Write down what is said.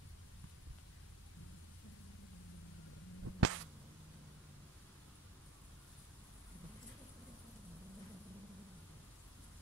(no speech)